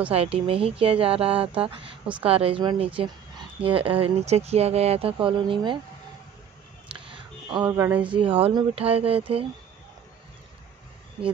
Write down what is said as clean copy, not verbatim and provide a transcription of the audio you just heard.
Society में ही किया जा रहा था। उसका अरेंजमेंट नीचे किया गया था कॉलोनी में, और गणेश जी हॉल में बिठाए गए थे। ये।